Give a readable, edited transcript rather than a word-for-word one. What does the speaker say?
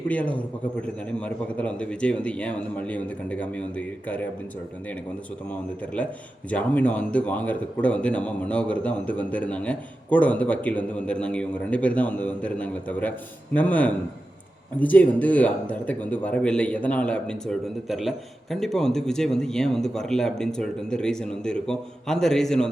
இப்படியெல்லாம் ஒரு பக்கம் போயிட்டு மறுபக்கத்தில் வந்து விஜய் வந்து ஏன் வந்து மல்லியை வந்து கண்டுக்காமே வந்து இருக்காரு அப்படின்னு சொல்லிட்டு வந்து எனக்கு வந்து சுத்தமாக வந்து தெரில. ஜாமீனை வந்து வாங்குறதுக்கு கூட வந்து நம்ம மனோகர் தான் வந்து வந்திருந்தாங்க, கூட வந்து வக்கீல் வந்து வந்திருந்தாங்க. இவங்க ரெண்டு பேர் தான் வந்து வந்திருந்தாங்களே தவிர நம்ம விஜய் வந்து அந்த இடத்துக்கு வந்து வரவே இல்லை. எதனால் அப்படின்னு சொல்லிட்டு வந்து தெரில. கண்டிப்பாக வந்து விஜய் வந்து ஏன் வந்து வரல அப்படின்னு சொல்லிட்டு வந்து ரீசன் வந்து இருக்கும். அந்த ரீசன் வந்து.